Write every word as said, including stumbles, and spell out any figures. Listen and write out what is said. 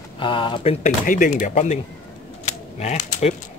อ่าเป็นติ่งให้ดึงเดี๋ยวแป๊บนึง นะปึ๊บ